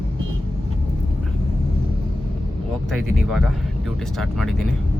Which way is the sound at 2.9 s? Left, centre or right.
Centre.